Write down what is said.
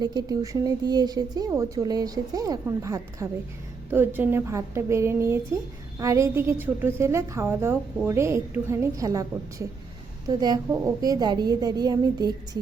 ছেলেকে টিউশনে দিয়ে এসেছি, ও চলে এসেছে, এখন ভাত খাবে। তো ওর জন্য ভাতটা বেড়ে নিয়েছি। আর এইদিকে ছোটো ছেলে খাওয়া দাওয়া করে একটুখানি খেলা করছে। তো দেখো ওকে দাঁড়িয়ে দাঁড়িয়ে আমি দেখছি।